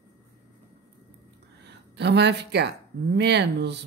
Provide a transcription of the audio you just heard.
Então, vai ficar menos